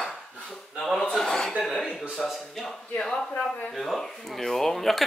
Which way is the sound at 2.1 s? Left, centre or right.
Centre.